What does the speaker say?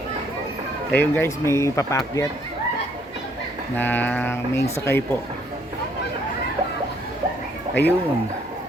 Ayun guys, may papaakyat na may sakay po. Ayun.